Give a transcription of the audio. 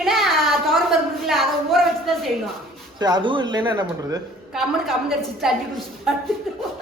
துவரம் பருப்பு இருக்குல்ல, அதை ஊற வச்சு தான் செய்யணும். சரி, அதுவும் இல்லைன்னா என்ன பண்றது? கம்முன்னு கம்மந்தரிச்சு தண்ணி குடிச்சு.